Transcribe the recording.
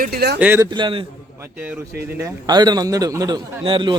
ഏതിട്ടില്ലാന്ന്? മറ്റേ റുഷൈദിന്റെ. അത് ഇടണം, ഇന്നിടും, ഇന്നിടും നേരിൽ.